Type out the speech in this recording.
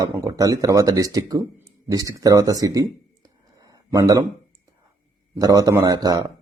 కొట్టాలి. తర్వాత district, district తర్వాత సిటీ, మండలం, తర్వాత మన యొక్క.